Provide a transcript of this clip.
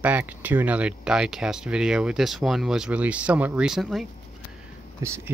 Back to another diecast video. This one was released somewhat recently. This